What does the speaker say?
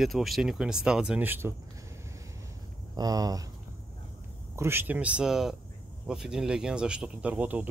Дето въобще никой не стават за нищо. Крушите ми са в един леген, защото дървото от